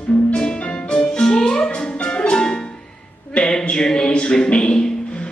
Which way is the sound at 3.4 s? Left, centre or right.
Left.